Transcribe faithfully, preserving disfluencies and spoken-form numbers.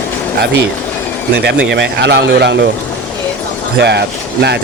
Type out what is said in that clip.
อ่ะพี่หนึ่งแถมหนึ่งใช่ไหมอ่ะลองดูลองดู เผื่อน่า